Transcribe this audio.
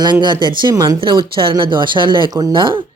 తెరిచి మంత్ర ఉచ్చారణ దోషాలు లేకుండా.